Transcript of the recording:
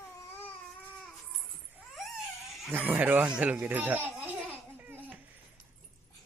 તમારે રોવાનું ચાલુ કર્યું.